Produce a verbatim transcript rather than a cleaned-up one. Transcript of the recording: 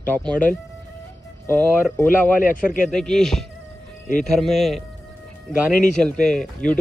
Top model. और ओला वाले अक्सर कहते हैं कि एथर में गाने नहीं चलते, यूट्यूब।